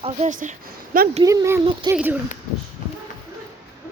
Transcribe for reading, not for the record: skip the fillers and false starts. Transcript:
Arkadaşlar, ben bilinmeyen noktaya gidiyorum.